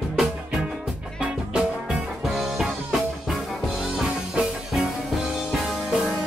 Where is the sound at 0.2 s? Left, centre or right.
Centre.